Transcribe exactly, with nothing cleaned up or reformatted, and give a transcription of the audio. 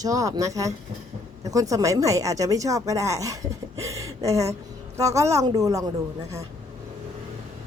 ชอบนะคะ แต่คนสมัยใหม่อาจจะไม่ชอบก็ได้ นะคะก็ก็ลองดูลองดูนะคะ